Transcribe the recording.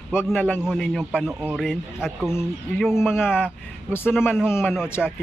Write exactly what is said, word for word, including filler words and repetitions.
Wag na lang ho ninyong panoorin. At kung yung mga gusto naman hong manood sa aking